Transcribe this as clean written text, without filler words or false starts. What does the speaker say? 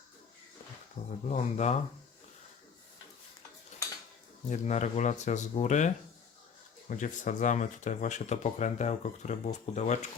Tak to wygląda. Jedna regulacja z góry, gdzie wsadzamy tutaj właśnie to pokrętełko, które było w pudełeczku.